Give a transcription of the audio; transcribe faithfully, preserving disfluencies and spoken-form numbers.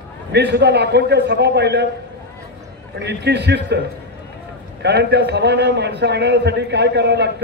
मी सुद्धा लाखोंच्या सभा पाहिल्यात, पण इतकी शिस्त, कारण त्या सभांना माणसं आणण्यासाठी काय करावं लागतं.